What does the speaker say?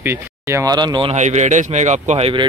ये हमारा non hybrid है, इसमें एक आपको हाइब्रिड।